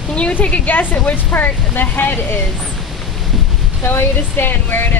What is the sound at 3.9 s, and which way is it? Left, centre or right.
Speech, left.